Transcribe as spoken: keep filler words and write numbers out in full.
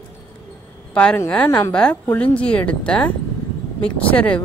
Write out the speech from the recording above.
பாருங்கள், நம்ம புழிஞ்சி எடுத்த மிக்சர்.